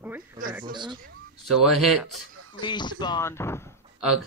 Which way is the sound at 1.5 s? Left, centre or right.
Centre.